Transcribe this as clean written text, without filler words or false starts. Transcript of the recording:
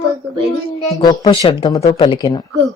గొప్ప శబ్దముతో పలికెను.